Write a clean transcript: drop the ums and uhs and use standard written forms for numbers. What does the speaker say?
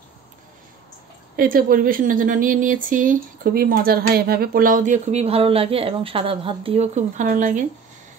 এই তো পরিবেশনের জন্য নিয়ে নিয়েছি। খুবই মজার হয় এভাবে, পোলাও দিয়ে খুবই ভালো লাগে এবং সাদা ভাত দিয়েও খুব ভালো লাগে।